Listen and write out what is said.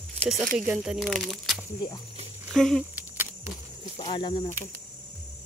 Sasakigan ta ni mama. Hindi ah. Nagpaalam naman ako.